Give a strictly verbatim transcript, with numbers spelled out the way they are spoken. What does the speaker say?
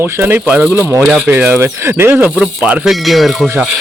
সমস্যা নেই, পায়রাগুলো মজা পেয়ে যাবে। দেখেছো, পুরো পারফেক্ট ডিমের খোসা।